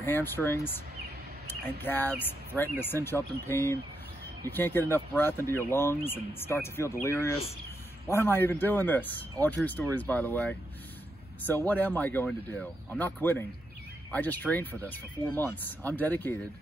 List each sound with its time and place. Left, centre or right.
0.0 s a man's voice: centre
1.8 s a man's voice: centre